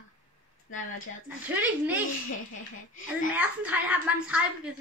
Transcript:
Nein, mein Scherz. Natürlich nicht. Also im ersten Teil hat man es halb gesehen.